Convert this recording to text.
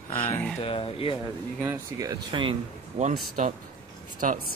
And yeah, you can actually get a train one stop, starts.